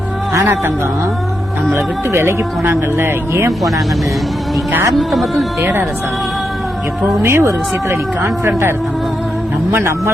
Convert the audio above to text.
ஆனா தங்கம், நம்மளை விட்டு விலகி போனாங்கல்ல, ஏன் போனாங்கன்னு நீ காரணத்தை மட்டும் தேடாத சாமி. எப்பவுமே ஒரு விஷயத்துல நீ கான்பிடண்டா இருக்காங்க. நம்ம.